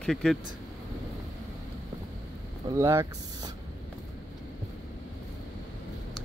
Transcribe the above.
Kick it. Relax.